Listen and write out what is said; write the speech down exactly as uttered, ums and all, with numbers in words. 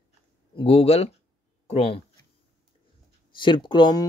Google Chrome. सिर्फ Chrome.